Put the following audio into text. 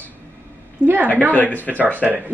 Yeah, I feel like this fits our aesthetic.